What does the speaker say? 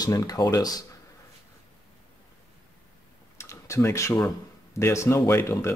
Encoders to make sure there's no weight on the